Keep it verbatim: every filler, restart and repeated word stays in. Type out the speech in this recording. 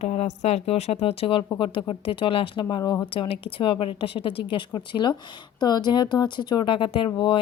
রাস্তা আর কি, ওর সাথে হচ্ছে গল্প করতে করতে চলে আসলাম। আর ও হচ্ছে অনেক কিছু আবার এটা সেটা জিজ্ঞেস করছিল। তো যেহেতু হচ্ছে চোর ডাকাতের ভয়।